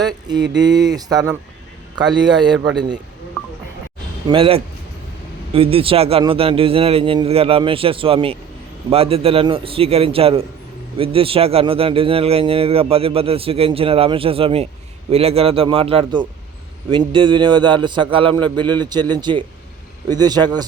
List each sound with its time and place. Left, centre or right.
0.0 s a sound: centre
0.6 s speech: centre
4.3 s a man's voice: right